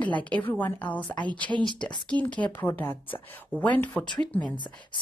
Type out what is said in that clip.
Like everyone else, I changed skincare products, went for treatments.